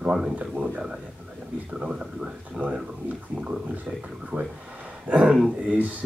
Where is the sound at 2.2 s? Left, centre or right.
Right.